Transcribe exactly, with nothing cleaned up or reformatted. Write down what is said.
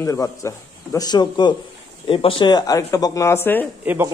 বাচ্চা। দর্শক, এই পাশে আরেকটা বকনা আছে, এই বকনা।